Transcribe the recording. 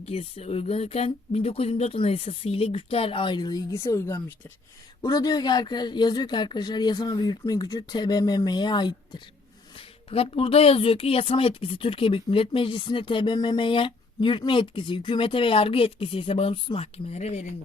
İlgisi uygulanırken 1924 Anayasası ile güçler ayrılığı ilgisi uygulanmıştır. Burada diyor ki arkadaşlar, yazıyor ki arkadaşlar, yasama ve yürütme gücü TBMM'ye aittir. Fakat burada yazıyor ki yasama yetkisi Türkiye Büyük Millet Meclisi'nde TBMM'ye, yürütme yetkisi hükümete ve yargı yetkisi ise bağımsız mahkemelere verilmiş.